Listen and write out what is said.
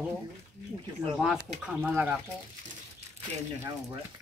यो बाँसको खामा लगाएको।